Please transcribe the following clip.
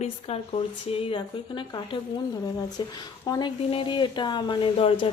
পরিষ্কার করছি। এই দেখো এখানে কাঠে গুণ ধরে গেছে, অনেক দিনেরই এটা মানে দরজা।